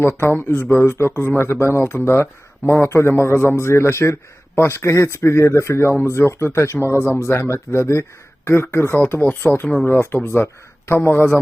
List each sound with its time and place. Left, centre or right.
0.2 s a man's voice: left